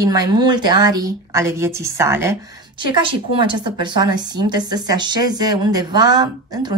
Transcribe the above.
Din mai multe arii ale vieții sale și e ca și cum această persoană simte să se așeze undeva într-un